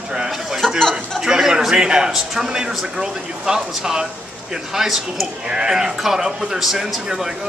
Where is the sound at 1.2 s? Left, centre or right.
Centre.